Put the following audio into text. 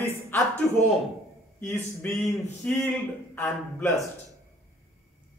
Is at home is being healed and blessed.